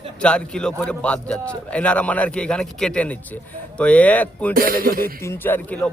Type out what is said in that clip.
4 kilo করে বাদ যাচ্ছে। এনারা মানে আর কি এখানে কেটে নিচ্ছে। তো 1 কুইন্টালে যদি 3-4 কিলো।